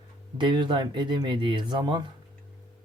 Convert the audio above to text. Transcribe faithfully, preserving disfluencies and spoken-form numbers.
Devir daim edemediği zaman.